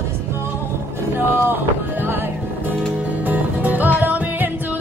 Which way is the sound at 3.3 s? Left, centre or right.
Right.